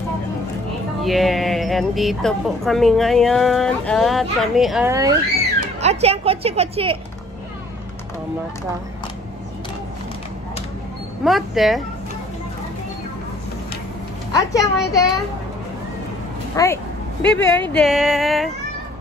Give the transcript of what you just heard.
Yeah, andito po kami ngayon at kami ay... Achan, kotse, kotse. Oh, mata. Mate. Achan, oide. Hai, baby, oide.